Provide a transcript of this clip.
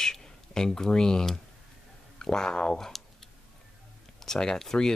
And green. Wow. So I got three of